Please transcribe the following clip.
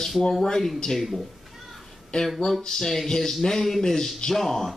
For a writing table and wrote, saying, his name is John.